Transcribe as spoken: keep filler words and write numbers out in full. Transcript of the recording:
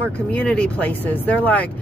Community places. They're like